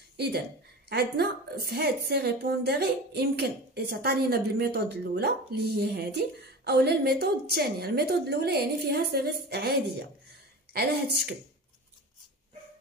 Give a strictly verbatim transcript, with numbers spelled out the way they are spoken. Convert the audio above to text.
إذا عندنا في هاد série pondérée يمكن تعطى لينا بال méthode الأولى اللي هي هذه، اولا ال méthode الثانية. ال méthode الأولى يعني فيها série عادية على هاد الشكل.